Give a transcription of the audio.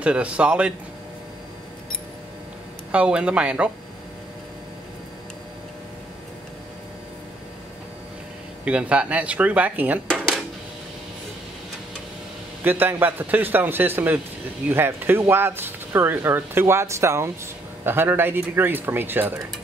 To the solid hole in the mandrel. You're going to tighten that screw back in. Good thing about the two stone system is you have two wide screw or two wide stones 180 degrees from each other.